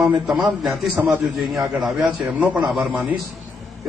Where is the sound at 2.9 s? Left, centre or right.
Right.